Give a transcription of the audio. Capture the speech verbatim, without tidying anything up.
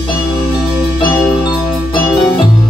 (no speech)